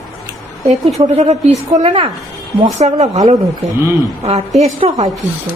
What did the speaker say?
একটু ছোট ছোট পিস করলে না মশলাগুলো ভালো ঢোকে আর টেস্টও হয় কিন্তু।